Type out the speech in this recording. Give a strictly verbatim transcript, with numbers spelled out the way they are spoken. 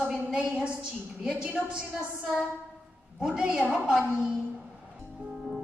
Nejhezčí květinu přinese, bude jeho paní.